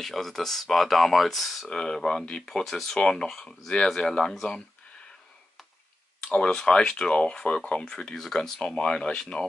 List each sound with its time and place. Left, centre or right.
0.0 s speech: centre
1.7 s speech: centre
6.3 s speech: centre
8.2 s speech: centre
8.7 s speech: centre